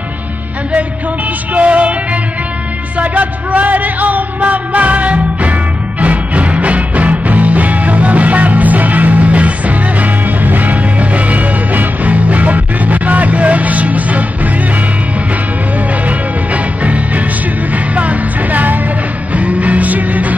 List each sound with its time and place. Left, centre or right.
1.5 s music: right
3.0 s music: right
16.1 s music: right